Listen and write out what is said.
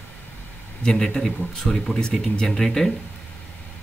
Generate a report. So report is getting generated.